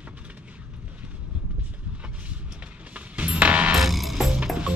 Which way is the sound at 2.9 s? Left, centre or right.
Right.